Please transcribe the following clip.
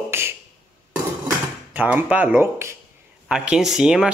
Tampa, lock. Aqui em cima.